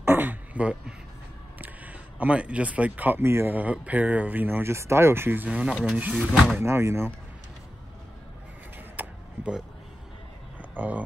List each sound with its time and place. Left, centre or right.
0.0 s beatboxing: right
1.6 s speech: centre
3.3 s speech: right
3.5 s speech: centre
5.5 s speech: centre
6.6 s speech: right
8.7 s a sound: right
10.8 s speech: right